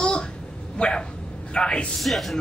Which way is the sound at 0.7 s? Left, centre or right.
Left.